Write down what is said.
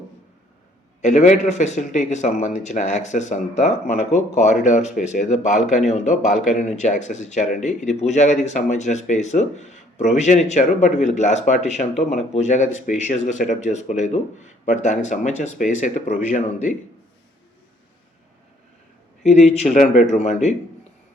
Elevator ఫెసిలిటీకి సంబంధించిన access అంతా మనకు కారిడార్ స్పేస్ ఏదైతే బాల్కనీ ఉందో బాల్కనీ నుంచి యాక్సెస్ ఇచ్చారండి. ఇది పూజాగదికి సంబంధించిన స్పేస్ ప్రొవిజన్ ఇచ్చారు. బట్ వీళ్ళు గ్లాస్ పార్టీషన్తో మనకు పూజాగది స్పేషియస్గా సెటప్ చేసుకోలేదు. బట్ దానికి సంబంధించిన స్పేస్ అయితే ప్రొవిజన్ ఉంది. ఇది చిల్డ్రన్ బెడ్రూమ్ అండి.